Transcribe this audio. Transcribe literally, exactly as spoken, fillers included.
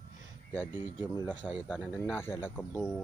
Jadi jumlah saya tanam nenas dalam kebun.